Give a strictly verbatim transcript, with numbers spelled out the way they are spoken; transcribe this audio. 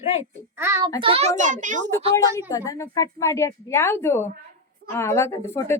ಆಯ್ತು. ಮತ್ತೆ ಕೋಳಾಲು, ಒಂದು ಕೋಳಾಲಿತ್ತು, ಅದನ್ನು ಕಟ್ ಮಾಡಿ ಹಾಕಿದ್ದು. ಯಾವ್ದು? ಹಾ, ಅವಾಗ ಅದು ಫೋಟೋ.